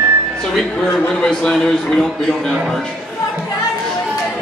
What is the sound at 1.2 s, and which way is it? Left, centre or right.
A man's voice, centre.